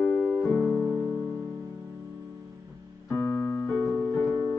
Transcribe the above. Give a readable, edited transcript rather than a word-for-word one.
(no speech)